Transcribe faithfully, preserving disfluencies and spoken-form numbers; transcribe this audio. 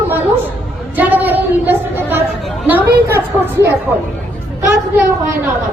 মানুষ যারা এই ইন্ডাস্ট্রিতে কাজ নামেই কাজ করছি, এখন কাজ দেওয়া হয় না আমাদের।